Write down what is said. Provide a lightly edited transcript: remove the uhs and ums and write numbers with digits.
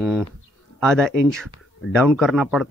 आधा inch down करना पड़ता।